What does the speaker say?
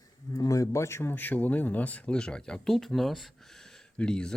Ми бачимо, що вони в нас лежать. А тут в нас Ліза.